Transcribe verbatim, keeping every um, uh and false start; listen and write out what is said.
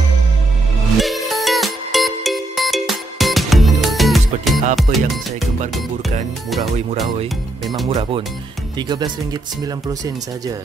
Betul, jadi seperti apa yang saya gembar-gemburkan, murah hoi, murah hoi, memang murah pun. tiga belas ringgit sembilan puluh sen saja.